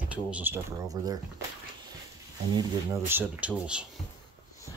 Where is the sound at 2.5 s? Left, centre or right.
Centre.